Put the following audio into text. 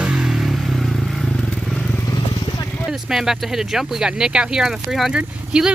This man about to hit a jump. We got Nick out here on the 300. He literally